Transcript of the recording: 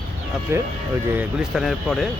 আপনার ওই যে গুলিস্তানের পরে।